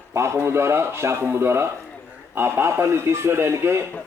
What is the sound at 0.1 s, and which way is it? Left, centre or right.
A man's voice, right.